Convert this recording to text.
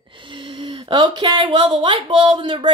Okay, well, the light bulb in the